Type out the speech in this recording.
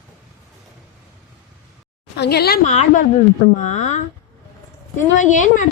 ಹಂಗೆಲ್ಲ ಮಾಡಬಾರ್ದು ಋತುಮ. ನೀನ್ ಇವಾಗ ಏನ್ ಮಾಡ್ತಾ?